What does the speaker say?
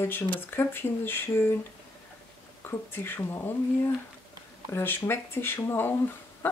Hält schon das Köpfchen so schön. Guckt sich schon mal um hier. Oder schmeckt sich schon mal um.